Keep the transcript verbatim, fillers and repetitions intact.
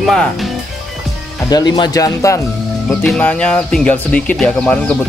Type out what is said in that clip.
Lima. Ada lima jantan, betinanya tinggal sedikit ya. Kemarin kebetulan.